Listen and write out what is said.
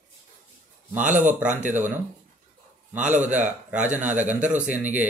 ಮಾಲವ ಪ್ರಾಂತ್ಯದವನು. ಮಾಲವದ ರಾಜನಾದ ಗಂಧರ್ವಸೇನಿಗೆ.